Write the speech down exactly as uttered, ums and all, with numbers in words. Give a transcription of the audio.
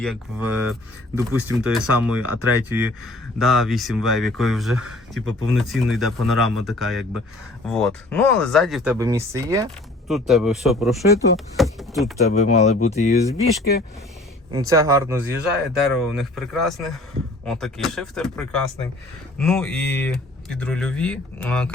Як в, допустим, тої самої А три, да, вісім В, в якої вже типу, повноцінно йде панорама така, якби. Вот. Ну, але ззаді в тебе місце є. Тут в тебе все прошито, тут в тебе мали бути U S B-шки. Це гарно з'їжджає, дерево в них прекрасне. Отакий шифтер прекрасний. Ну і підрульові.